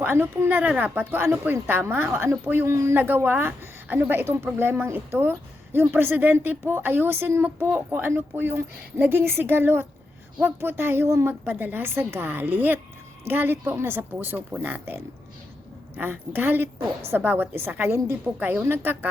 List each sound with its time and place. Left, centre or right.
0.0 s a woman's voice: right